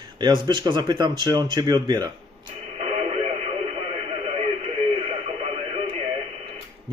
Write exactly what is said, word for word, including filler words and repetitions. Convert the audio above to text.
Ja Zbyszko zapytam, czy on ciebie odbiera.